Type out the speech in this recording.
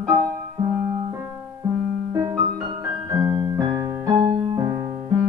(no speech)